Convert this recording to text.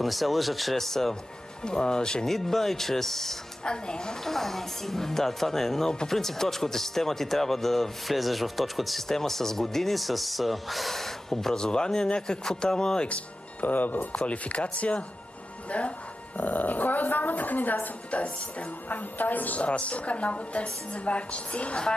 Не се лъжа, чрез женитба и чрез... А не, но това не е сигурно. Да, това не е. Но по принцип точковата система ти трябва да влезеш в точковата система с години, с образование някакво там, квалификация. Да. И кой от двамата кандидатства по тази система? Ами той, защото тук много търсят заварчици. Това